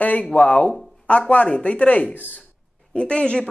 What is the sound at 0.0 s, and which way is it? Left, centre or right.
Speech, left.